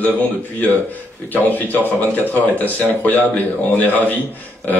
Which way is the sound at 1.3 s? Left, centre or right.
Left.